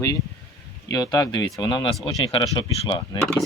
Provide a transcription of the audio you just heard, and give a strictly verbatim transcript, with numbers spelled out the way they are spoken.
І отак, дивіться, вона в нас дуже хорошо пішла. На якійсь.